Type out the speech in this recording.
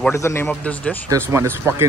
What is the name of this dish? This one is fucking